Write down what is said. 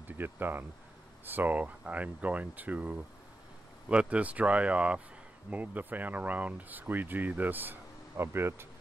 To get done. So I'm going to let this dry off, move the fan around, squeegee this a bit.